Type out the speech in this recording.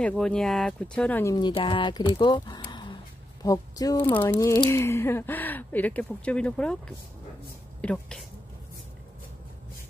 베고니아 9,000원입니다. 그리고 복주머니 이렇게 복주머니도 이렇게.